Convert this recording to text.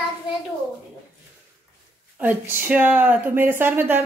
अच्छा, तो मेरे सर में दर्द।